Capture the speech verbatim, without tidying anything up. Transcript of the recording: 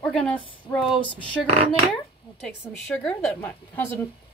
We're gonna throw some sugar in there. We'll take some sugar that my husband